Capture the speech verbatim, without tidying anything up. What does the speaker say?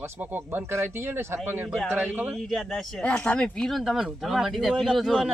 બસમાં કોક બંધ કરાવી દઈએ ને સરપંચ બંધ કરાવી ખબર. ઈ રહ્યા દસ. એ તમે પીરો ને તમને ઉધરસ મટી જાય, પીરો થોડું.